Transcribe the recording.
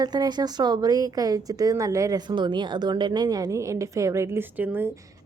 ശേഷം സ്ട്രോബെറി കഴിച്ചിട്ട് നല്ല രസം തോന്നി. അതുകൊണ്ട് തന്നെ ഞാൻ എന്റെ ഫേവറേറ്റ് ലിസ്റ്റിൽ നിന്ന്.